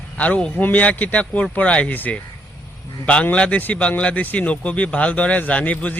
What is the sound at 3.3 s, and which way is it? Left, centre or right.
Speech, centre.